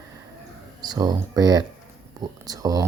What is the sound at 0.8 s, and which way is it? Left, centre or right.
Speech, centre.